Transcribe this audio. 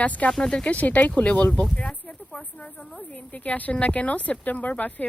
আজকে আপনাদেরকে সেটাই খুলে বলবো। রাশিয়াতে পড়াশোনার জন্য যেখান থেকে আসেন না কেন, সেপ্টেম্বর বা